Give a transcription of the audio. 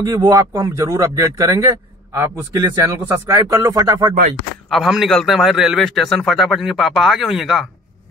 वो आपको हम जरूर अपडेट करेंगे। आप उसके लिए चैनल को सब्सक्राइब कर लो फटाफट भाई। अब हम निकलते हैं भाई रेलवे स्टेशन फटाफट। इनके पापा आ गए होंगे का?